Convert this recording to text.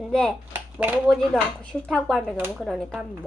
근데 먹어보지도 않고 싫다고 하면 너무 그러니까 한번.